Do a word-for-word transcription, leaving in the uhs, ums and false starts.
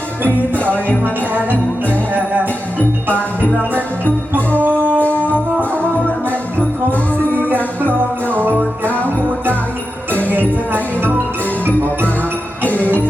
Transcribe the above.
รีบปล่อยมาแลแล ปากที่ละมันทุกคน ทุกคนเสียงกลองโยนยาวใจเหตุไฉนน้องจึงออกมาเหตุ